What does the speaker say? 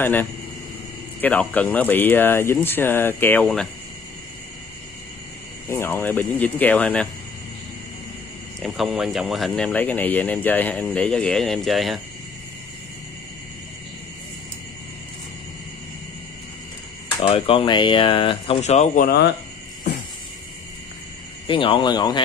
Nè, cái đọt cần nó bị dính keo nè, cái ngọn này bị dính keo ha nè. Em không quan trọng ngoại hình, em lấy cái này về anh em chơi ha, em để giá rẻ cho anh em chơi ha. Rồi con này thông số của nó, cái ngọn là ngọn.